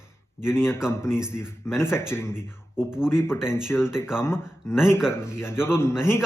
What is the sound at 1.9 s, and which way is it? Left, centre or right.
Speech, left.